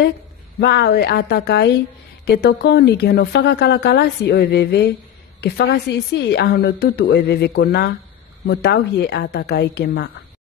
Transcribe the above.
Vaʻa ʻo e ʻātakai, ke tokoni ki hono fakakalakalasi ʻo e veve, ke fakasiʻisiʻi ʻa hono tutu ʻo e veve kona, mo tauhi e ʻātakai ke maʻa.